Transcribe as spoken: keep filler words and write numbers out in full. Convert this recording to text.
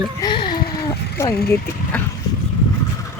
ಮಂಗಿತಿ.